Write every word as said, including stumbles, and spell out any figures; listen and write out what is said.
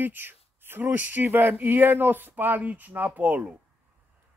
Z chruściwem i jeno spalić na polu.